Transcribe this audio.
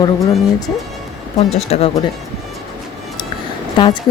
বড়গুলো নিয়েছে 50 টাকা করে। তা আজকে।